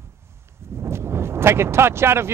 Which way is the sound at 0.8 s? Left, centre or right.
Right.